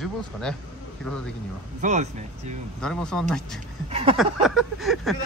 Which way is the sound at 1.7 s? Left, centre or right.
Centre.